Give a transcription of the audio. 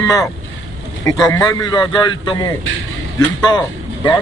ఒక అమ్మాయి మీద అఘాయిత్యము ఎంత.